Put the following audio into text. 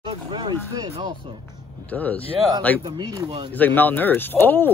Looks very thin also. It does. Yeah. Like the meaty ones. He's like malnourished. Oh!